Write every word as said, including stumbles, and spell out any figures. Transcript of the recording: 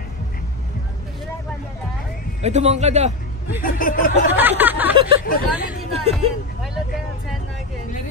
Ay, tumangkad ah. Dami kinain. I look at ten nuggets.